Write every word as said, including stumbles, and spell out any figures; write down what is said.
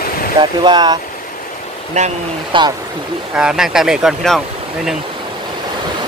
ก็ถือว่า นั่งตาก อ่านั่งตากแดดก่อนพี่น้องหน่อยหนึง